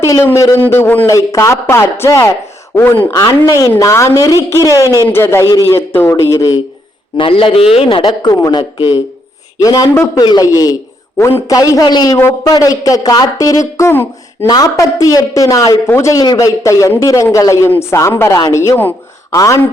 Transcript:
இருந்து உன்னை காப்பாற்ற உன் அன்னை நான் இருக்கிறேன் என்ற தைரியத்தோடு இரு. நல்லதே நடக்கும் உனக்கு. என் அன்பு பிள்ளையே, உன் கைகளில் ஒப்படைக்க காத்திருக்கும் 48 நாள் பூஜையில் வைத்த எந்திரங்களையும் சாம்பராணியும் ஆண்.